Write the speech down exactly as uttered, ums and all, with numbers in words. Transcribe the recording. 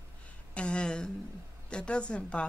And that doesn't bother